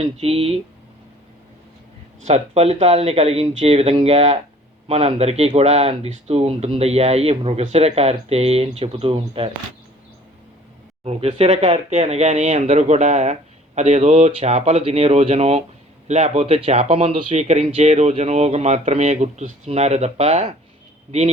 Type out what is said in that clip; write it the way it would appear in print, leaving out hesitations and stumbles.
నుంచి సత్ఫలితాల్ని కలిగించే విధంగా మనందరికీ కూడా అందిస్తూ ఉంటుందయ్యా ఈ మృగశిర కార్తె అని చెబుతూ ఉంటారు. మృగశిర కార్తె అనగానే అందరూ కూడా అదేదో చేపలు తినే రోజునో లేకపోతే చేప మందు స్వీకరించే రోజునో మాత్రమే గుర్తిస్తున్నారు తప్ప దీని.